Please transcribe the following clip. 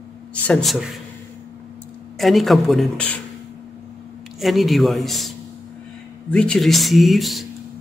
Sensor, any component, any device which receives